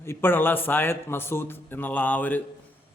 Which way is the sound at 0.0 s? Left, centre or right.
Left.